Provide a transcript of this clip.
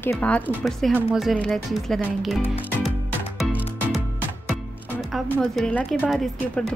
के बाद ऊपर से हम मोज़रेला चीज़ लगाएंगे। और अब मोज़रेला के बाद इसके ऊपर